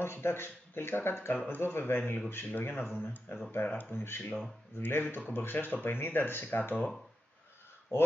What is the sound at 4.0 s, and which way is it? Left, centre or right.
A man's voice, left.